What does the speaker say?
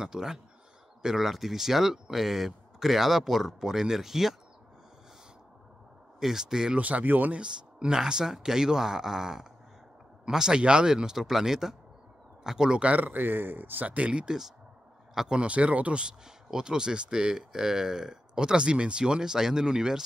Natural. Pero la artificial, creada por energía, los aviones, NASA, que ha ido a más allá de nuestro planeta, a colocar satélites, a conocer otras dimensiones allá en el universo.